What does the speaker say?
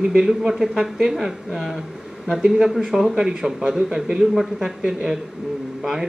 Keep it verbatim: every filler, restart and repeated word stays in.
বেলুড় মঠে থাকতেন, আর না তিনি তখন সহকারী সম্পাদক, আর বেলুড় মঠে থাকতেন। মায়ের।